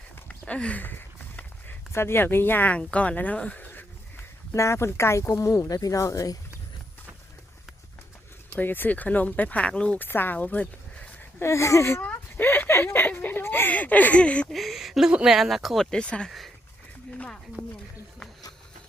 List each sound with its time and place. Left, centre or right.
0.3 s a sound: centre
1.9 s speech: left
4.5 s speech: left
8.5 s speech: left
10.0 s speech: left
11.3 s speech: left; by 14.4 s centre
14.5 s speech: centre
15.9 s speech: centre
17.6 s speech: right